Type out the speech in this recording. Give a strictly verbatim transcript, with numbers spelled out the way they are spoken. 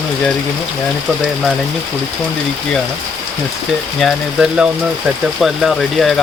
വിചാരിക്കുന്നു. ഞാനിപ്പോൾ ദേ നനഞ്ഞ് കുളിച്ചുകൊണ്ടിരിക്കുകയാണ്. ജസ്റ്റ് ഞാൻ ഇതെല്ലാം ഒന്ന് സെറ്റപ്പ് എല്ലാം റെഡിയായ.